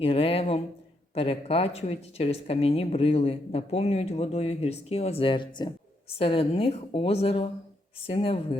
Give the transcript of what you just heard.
І ревом перекачують через кам'яні брили, наповнюють водою гірські озерця. Серед них озеро Синевир.